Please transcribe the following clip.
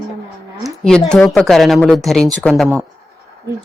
యుద్ధోపకరణములు ధరించుకొందము.